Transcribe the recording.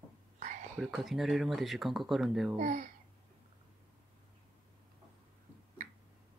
これ書き慣れるまで時間かかるんだよ。うん。